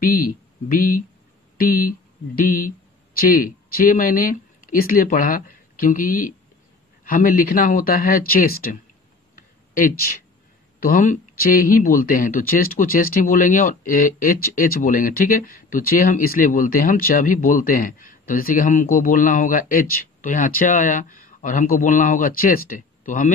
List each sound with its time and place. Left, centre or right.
0.0 s speech: left
9.3 s a sound: left
10.8 s speech: left